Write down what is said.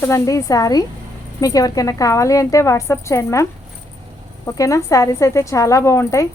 ఉంటుందండి ఈ శారీ. మీకు ఎవరికైనా కావాలి అంటే వాట్సాప్ చేయండి మ్యామ్, ఓకేనా? శారీస్ అయితే చాలా బాగుంటాయి.